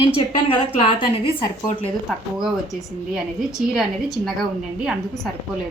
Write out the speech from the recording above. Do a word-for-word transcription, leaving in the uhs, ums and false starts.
నేను చెప్పాను కదా క్లాత్ అనేది సరిపోవట్లేదు, తక్కువగా వచ్చేసింది అనేది. చీర అనేది చిన్నగా ఉందండి, అందుకు సరిపోలేదు.